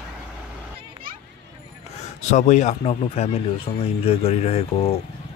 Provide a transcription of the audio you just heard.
सबै आफ्नो आफ्नो फ्यामिलीहरूसँग इन्जोय गरिरहेको।